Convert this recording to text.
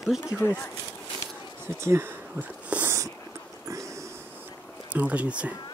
Лыжники ходят. Всякие вот лыжницы.